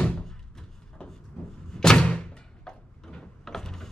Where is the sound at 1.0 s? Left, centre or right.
Left.